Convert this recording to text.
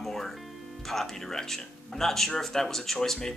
More poppy direction. I'm not sure if that was a choice made